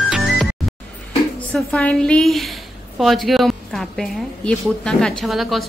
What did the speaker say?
So finally पहुंच गए। कहाँ पे है ये पूतना का अच्छा वाला।